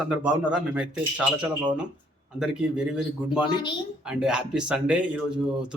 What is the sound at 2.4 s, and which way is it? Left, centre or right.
Speech, centre.